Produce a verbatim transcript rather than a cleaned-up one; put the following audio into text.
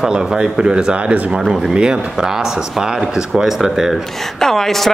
Ela vai priorizar áreas de maior movimento, praças, parques, qual é a estratégia? Não, a estratégia.